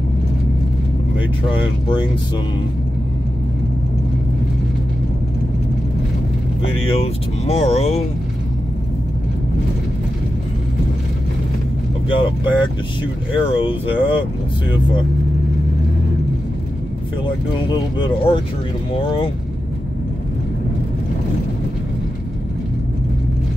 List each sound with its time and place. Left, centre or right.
7.4 s speech: left
12.1 s speech: left
17.9 s speech: centre